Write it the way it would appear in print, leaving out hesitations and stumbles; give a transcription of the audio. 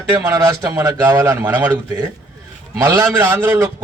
అంటే మన రాష్ట్రం మనకు కావాలని మనం అడిగితే మళ్ళా మీరు ఆంధ్రలో.